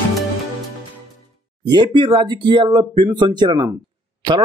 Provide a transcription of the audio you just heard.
AP రాజకీయాల్లో పెను సంచలనం.